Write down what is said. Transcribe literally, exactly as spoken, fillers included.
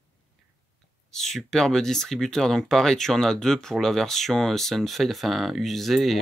Superbe distributeur. Donc pareil, tu en as deux pour la version Sunfade, enfin usée.